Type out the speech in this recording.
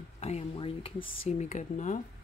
I am where you can see me good enough.